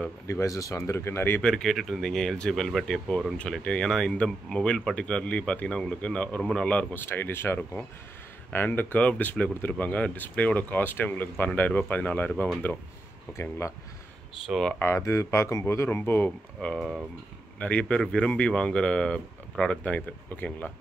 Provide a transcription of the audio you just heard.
Devices வந்திருக்கு. நிறைய பேர் கேட்டுட்டு இருந்தீங்க எல்ஜி வெல்வெட் எப்போ வரும்னு சொல்லிட்டு. ஏன்னா இந்த மொபைல் பர்டிகுலர்லி பார்த்தீங்கன்னா உங்களுக்கு ரொம்ப நல்லாயிருக்கும், ஸ்டைலிஷாக இருக்கும். And curve display கொடுத்துருப்பாங்க. டிஸ்பிளேயோட காஸ்ட்டே உங்களுக்கு 12,000 ரூபாய் 14,000 ரூபாய் வந்துடும். ஓகேங்களா? ஸோ அது பார்க்கும்போது ரொம்ப நிறைய பேர் விரும்பி வாங்குகிற ப்ராடக்ட் தான் இது. ஓகேங்களா?